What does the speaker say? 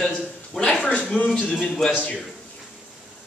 When I first moved to the Midwest here,